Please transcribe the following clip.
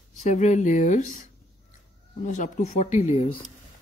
Several layers, almost up to 40 layers.